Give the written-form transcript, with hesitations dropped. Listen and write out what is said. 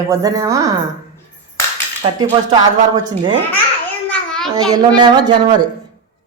పొద్దునేమో 31 ఆదివారం వచ్చింది, ఎల్లుండేమో జనవరి.